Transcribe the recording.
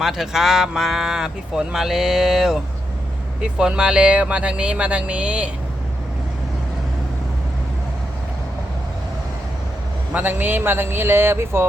มาเถอะครับมาพี่ฝนมาเร็ว พี่ฝนมาเร็วมาทางนี้มาทางนี้ มาทางนี้มาทางนี้เร็วพี่ฝ